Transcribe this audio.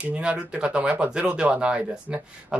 気になるって方もやっぱゼロではないですね。